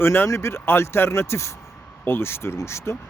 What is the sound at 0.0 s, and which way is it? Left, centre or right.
Speech, left.